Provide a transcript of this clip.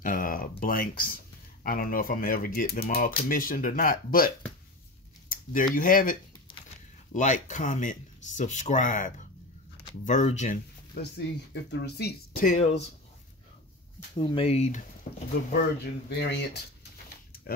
Blanks. I don't know if I'm gonna ever get them all commissioned or not, but there you have it. Like, comment, subscribe. Virgin. Let's see if the receipt tells who made the Virgin variant.